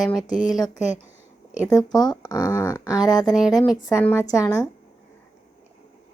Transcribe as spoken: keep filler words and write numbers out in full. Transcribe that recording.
മെറ്റീരിയലൊക്കെ. ഇതിപ്പോൾ ആരാധനയുടെ mix and മാച്ചാണ്.